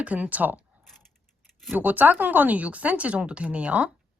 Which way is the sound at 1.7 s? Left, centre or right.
Right.